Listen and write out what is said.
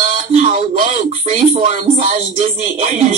Love how woke Freeform slash Disney is.